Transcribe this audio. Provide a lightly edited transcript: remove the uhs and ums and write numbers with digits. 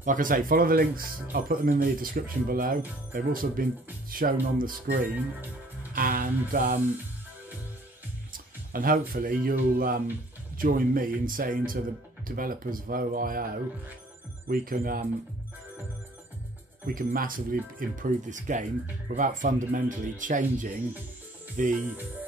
Like I say, follow the links. I'll put them in the description below. They've also been shown on the screen, and hopefully you'll join me in saying to the developers of OIO, we can massively improve this game without fundamentally changing the